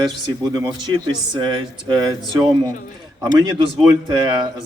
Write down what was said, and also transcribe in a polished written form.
Теж всі будемо вчитись цьому. А мені дозвольте.